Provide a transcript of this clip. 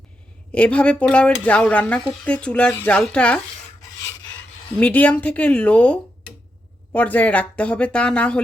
এভাবে পোলাওয়ের জাউ রান্না করতে চুলার জালটা মিডিয়াম থেকে লো পর্যায়ে রাখতে হবে, তা না হলে।